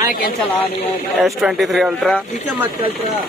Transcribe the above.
S23 Ultra.